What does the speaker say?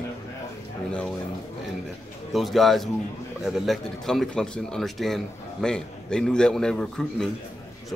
You know, and those guys who have elected to come to Clemson understand, man, they knew that when they were recruiting me. So.